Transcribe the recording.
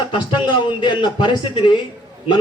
కష్టంగా ఉంది అన్న పరిస్థితిని.